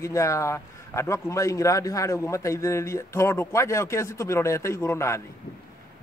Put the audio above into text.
Nginya andũ a kuma England harĩa ũguo mateithĩrĩrie, tondũ kwanja ĩyo kesi tũmĩrorete igũrũ na thĩ.